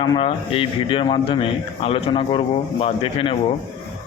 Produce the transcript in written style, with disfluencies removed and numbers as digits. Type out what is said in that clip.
আমরা এই ভিডিওর মাধ্যমে আলোচনা করব বা দেখে নেব।